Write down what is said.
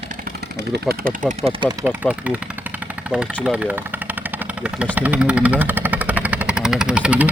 Ha, bu da pat pat pat pat pat pat pat bu balıkçılar ya. Yaklaştırayım mı bunu da? Ha, yaklaştırdım.